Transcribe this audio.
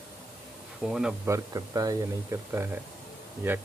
Phone अब work करता है या नहीं करता है, या।